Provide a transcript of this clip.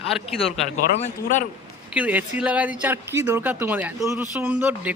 আর কি দরকার গরমে? তোমরা আর কি এসি লাগাই দিচ্ছে, আর কি দরকার তোমাদের? এত সুন্দর।